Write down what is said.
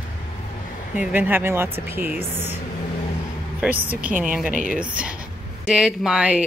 We've been having lots of peas. First zucchini I'm gonna use. Did my